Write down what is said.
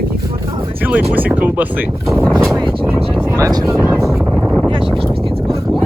Цілий бусик ковбаси. Менше. Менше? Ящики ж пусті, це були.